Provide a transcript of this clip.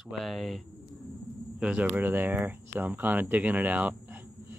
Way goes over to there, so I'm kind of digging it out.